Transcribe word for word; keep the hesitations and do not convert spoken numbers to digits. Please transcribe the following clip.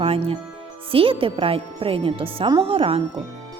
Сіяти прийнято з самого ранку.